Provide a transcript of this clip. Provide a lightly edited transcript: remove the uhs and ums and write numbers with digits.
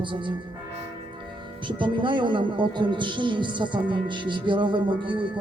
Przypominają nam o tym trzy miejsca pamięci, zbiorowe mogiły.